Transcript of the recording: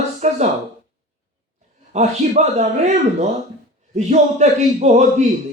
Сказав: а хіба даремно Йов такий богобійний?